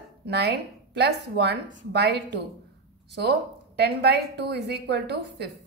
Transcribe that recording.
9 plus 1 by 2. So 10 by 2 is equal to 5.